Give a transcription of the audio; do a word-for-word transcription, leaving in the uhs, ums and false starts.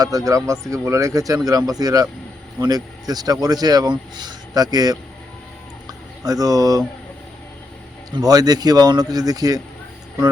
গ্রামবাসীকে বলে রেখেছেন। গ্রামবাসীরা অনেক চেষ্টা করেছে এবং তাকে হয়তো ভয় দেখিয়ে বা অন্য কিছু দেখিয়ে। কোনো।